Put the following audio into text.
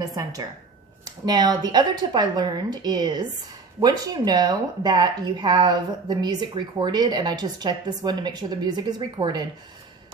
The center. Now, the other tip I learned is once you know that you have the music recorded, and I just checked this one to make sure the music is recorded,